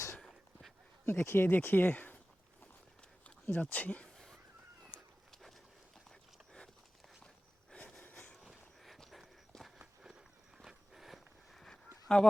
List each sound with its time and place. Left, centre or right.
1.0 s speech: left
3.4 s speech: left
4.1 s a sound: centre
5.3 s dog: centre
6.1 s a sound: centre
7.7 s wheeze: centre
8.1 s vehicle: centre
8.4 s horse: centre
9.5 s walk: centre
10.0 s walk: centre
12.1 s speech: centre